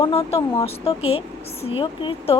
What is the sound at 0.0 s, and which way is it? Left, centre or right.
A woman's voice, left.